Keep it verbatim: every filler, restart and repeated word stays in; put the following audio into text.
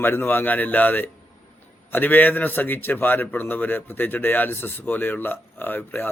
മരുന്ന് വാങ്ങാനില്ലാതെ അതിവേദന സഹിച്ച് ഭാരപ്പെടുന്നവർ, പ്രത്യേകിച്ച് ഡയാലിസിസ് പോലെയുള്ള പ്രയാസം.